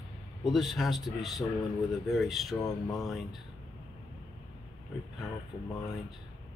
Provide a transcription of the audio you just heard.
Well, this has to be someone with a very strong mind, very powerful mind.